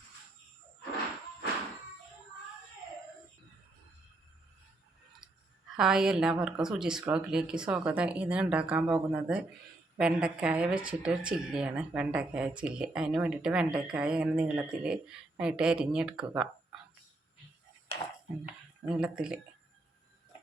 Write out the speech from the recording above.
Hi, എല്ലാവർക്കും സുജീസ് വ്ളോഗിലേക്ക് സ്വാഗതം. ഇന്ന് ഉണ്ടാക്കാൻ പോകുന്നത് വെണ്ടക്കായ വെച്ചിട്ട് ചില്ലിയാണ്. വെണ്ടക്കായ ചില്ലി. അതിന് വേണ്ടിയിട്ട് വെണ്ടക്കായ ഇങ്ങനെ നീളത്തിൽ ആയിട്ട് അരിഞ്ഞെടുക്കുക. നീളത്തിൽ.